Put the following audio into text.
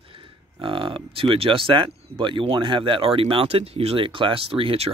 to adjust that, but you want to have that already mounted, usually a class 3 hitch or